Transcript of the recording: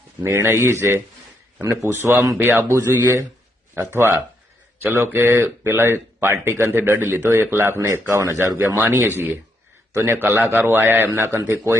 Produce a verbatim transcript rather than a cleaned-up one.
નિર્ણય એ છે, એમને પૂછવામાં બી આવવું જોઈએ. અથવા ચલો કે પેલા પાર્ટી કંથી દંડ લીધો એક લાખ ને એકાવન હજાર રૂપિયા માનીએ છીએ, તો ને કલાકારો આયા, એમના કંથી કોઈ.